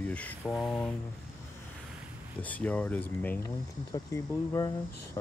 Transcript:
Is strong. This yard is mainly Kentucky bluegrass.